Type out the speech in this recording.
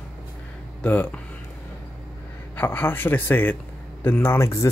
The, how should I say it? The non-existent.